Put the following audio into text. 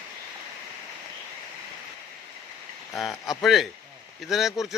അപ്പോഴേ ഇതിനെക്കുറിച്ച്.